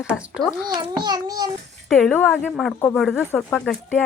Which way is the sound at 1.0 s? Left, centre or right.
Centre.